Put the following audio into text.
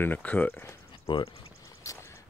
In a cut, but.